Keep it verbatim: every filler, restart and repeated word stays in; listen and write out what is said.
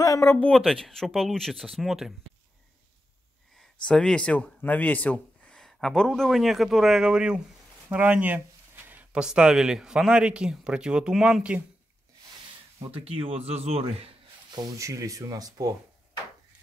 Продолжаем работать, что получится, смотрим. Совесил, навесил оборудование, которое я говорил ранее. Поставили фонарики, противотуманки. Вот такие вот зазоры получились у нас по